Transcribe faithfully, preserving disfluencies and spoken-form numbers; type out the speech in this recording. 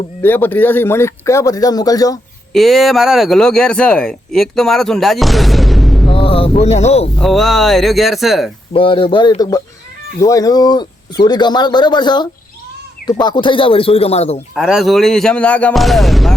બે ભત્રીજા છે, મને કયા ભત્રીજા મોકલજો? એ મારા રગલો ઘેર છે, એક તો મારા સુંડાજી છે. હા હા, પેલો નેનો. ઓવા, એર્યો ઘેર છે. બરોબર, એ તો બ- જો એનું સોરી ગમાડે બરોબર છે તો પાકું થઈ જાય વળી સોરી ગમાડે તો. અરે સોળી છે ના ગમાડે.